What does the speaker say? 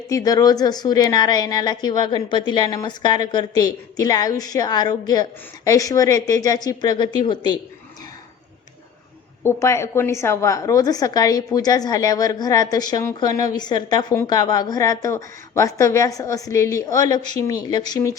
व्यक्ती दररोज सूर्यनारायणाला किंवा गणपतीला नमस्कार करते, तिला आयुष्य, आरोग्य, ऐश्वर्य, तेजाची प्रगती होते. उपाय 19वा. रोज सकाळी पूजा झाल्यावर घरात शंख न विसरता फुंकावा. घरात वास्तव्यास असलेली अलक्ष्मी लक्ष्मीच्या.